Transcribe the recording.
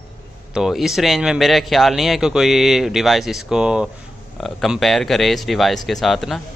तो इस रेंज में मेरा ख्याल नहीं है कि कोई डिवाइस इसको कंपेयर करे इस डिवाइस के साथ ना।